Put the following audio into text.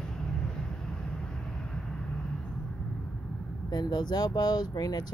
Bend those elbows, bring that